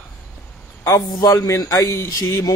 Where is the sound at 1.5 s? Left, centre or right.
Left.